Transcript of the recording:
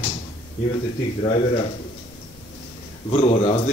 Imate tih drajvera vrlo različitih.